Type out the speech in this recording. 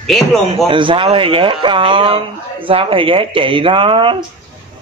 Ghét luôn con. Sao thì ghét con? Sao thì ghét chị đó?